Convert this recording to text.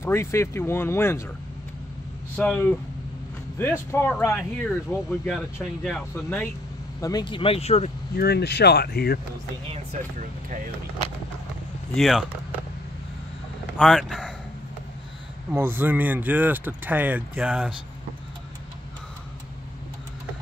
351 Windsor. So this part right here is what we've got to change out. So Nate, let me make sure that you're in the shot here. It was the ancestor of the coyote. Yeah. All right. I'm gonna zoom in just a tad, guys.